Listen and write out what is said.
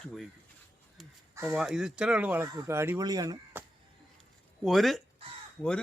ഉപയോഗിക്കും. അപ്പോൾ ഇത് ഇത്രയുള്ള വളക്കൂട്ട് അടിപൊളിയാണ്. ഒരു ഒരു.